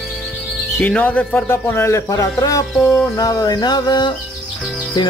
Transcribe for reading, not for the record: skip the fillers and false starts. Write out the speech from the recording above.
Y no hace falta ponerle para trapo, nada de nada, sino